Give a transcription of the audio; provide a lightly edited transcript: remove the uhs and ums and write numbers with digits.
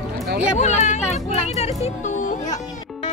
Iya, pulang kita, pulang dari situ.